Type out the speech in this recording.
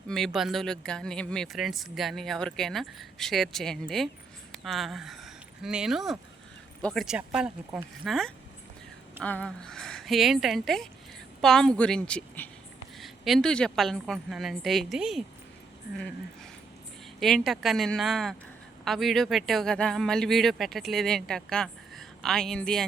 మీ బంధువులకు కానీ మీ ఫ్రెండ్స్కి కానీ ఎవరికైనా షేర్ చేయండి. నేను ఒకటి చెప్పాలనుకుంటున్నా. ఏంటంటే పాము గురించి ఎందుకు చెప్పాలనుకుంటున్నానంటే, ఇది ఏంటక్క నిన్న ఆ వీడియో పెట్టావు కదా, మళ్ళీ వీడియో పెట్టట్లేదు ఏంటక్క అయింది.